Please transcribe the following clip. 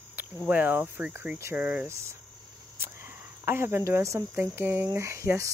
Well, free creatures, I have been doing some thinking.